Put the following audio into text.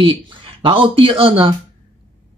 然后第二呢。